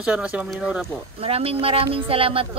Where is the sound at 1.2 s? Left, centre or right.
Centre.